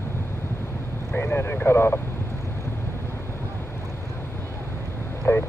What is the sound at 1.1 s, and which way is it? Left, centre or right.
Vehicle, left.